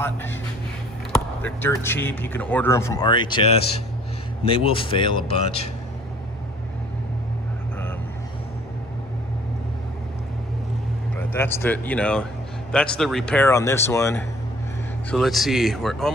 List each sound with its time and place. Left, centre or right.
0.0 s speech: centre
4.5 s speech: centre
11.1 s speech: centre